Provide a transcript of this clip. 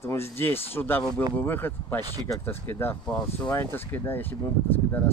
Поэтому здесь сюда бы был бы выход, почти как, так сказать, да, в Палсуайн, так сказать, да, если бы мы, так сказать, да,